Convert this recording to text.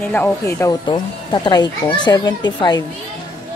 Nila okay daw to. Tatry ko. 75.